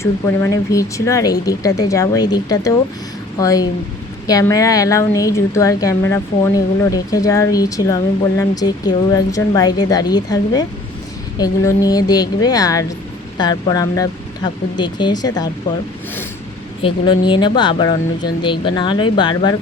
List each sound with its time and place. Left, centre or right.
0.0 s speech: centre
16.8 s speech: centre